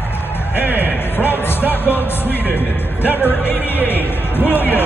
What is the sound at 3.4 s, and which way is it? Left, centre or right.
Music, left.